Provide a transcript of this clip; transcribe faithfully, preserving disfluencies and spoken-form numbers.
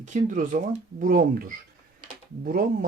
Kimdir o zaman? Bromdur. Brom.